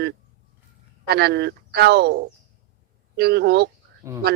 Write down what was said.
อันนั้น916 มัน